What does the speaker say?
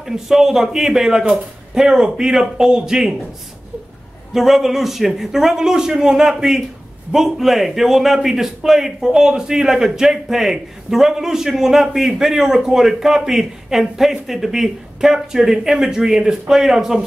And sold on eBay like a pair of beat up old jeans. The revolution. The revolution will not be bootlegged. It will not be displayed for all to see like a JPEG. The revolution will not be video recorded, copied, and pasted to be captured in imagery and displayed on some